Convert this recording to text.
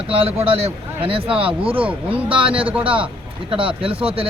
దాఖలాలు కూడా లేవు. కనీసం ఆ ఊరు ఉందా అనేది కూడా ఇక్కడ తెలుసో తెలియదు.